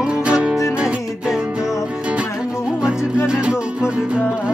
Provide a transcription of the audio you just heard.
वक्त नहीं देंदा, मैनू अजकल दो पल दा।